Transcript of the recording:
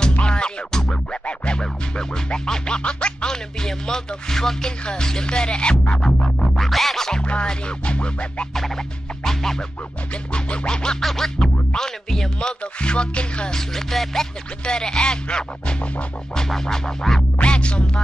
Somebody. I wanna be a motherfucking hustler. You better ask somebody. I wanna be a motherfucking hustler. You better ask somebody.